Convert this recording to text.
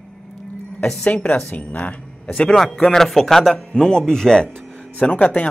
É sempre assim, né? É sempre uma câmera focada num objeto. Você nunca tem a